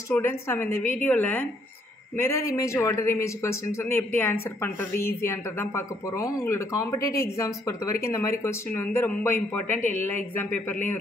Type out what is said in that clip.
Students, நம்ம இந்த வீடியோவில் mirror image, water image questions வந்து எப்படி ஆன்சர் பண்ணுறது ஈஸியான்றது தான் பார்க்க போகிறோம். உங்களோட காம்படேட்டிவ் எக்ஸாம்ஸ் பொறுத்த வரைக்கும் இந்த மாதிரி கொஸ்டின் வந்து ரொம்ப இம்பார்ட்டண்ட், எல்லா எக்ஸாம் பேப்பர்லேயும்.